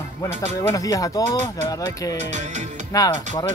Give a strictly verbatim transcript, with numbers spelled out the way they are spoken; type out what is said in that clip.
Buenas tardes, buenos días a todos. La verdad que nada, correr.